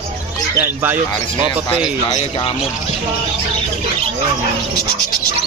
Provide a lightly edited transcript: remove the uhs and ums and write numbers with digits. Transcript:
Yan, Bayo Pares na yan, Opa Pay. pares, bayo, tsaka mo. Ayan.